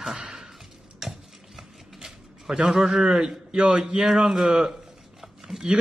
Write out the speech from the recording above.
好像说是要腌上个一个。